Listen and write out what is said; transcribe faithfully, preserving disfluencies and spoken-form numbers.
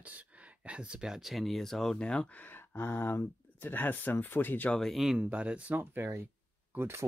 It's about ten years old now. Um, that has some footage of it in, but it's not very good.